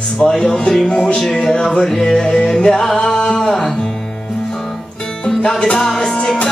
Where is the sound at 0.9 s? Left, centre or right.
Left.